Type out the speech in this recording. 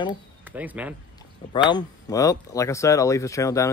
Thanks, man. No problem. Well, like I said, I'll leave his channel down.